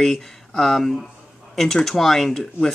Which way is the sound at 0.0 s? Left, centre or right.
Centre.